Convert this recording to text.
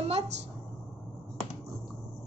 Much.